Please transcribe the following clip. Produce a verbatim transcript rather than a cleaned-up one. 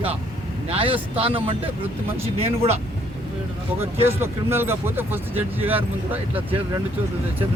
న్యాయస్థానం అంటే ప్రతి మనిషి, నేను కూడా ఒక కేసులో క్రిమినల్గా పోతే ఫస్ట్ జడ్జి గారి ముందు ఇట్లా చేతులు, రెండు చేతులు చేతులు.